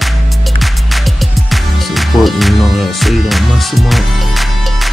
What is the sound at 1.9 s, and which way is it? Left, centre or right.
Music, centre.